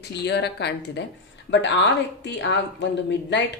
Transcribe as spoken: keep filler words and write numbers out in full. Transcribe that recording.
ಕ್ಲಿಯರಾಗಿ ಕಾಣ್ತಿದೆ. ಬಟ್ ಆ ವ್ಯಕ್ತಿ ಆ ಒಂದು ಮಿಡ್ ನೈಟ್.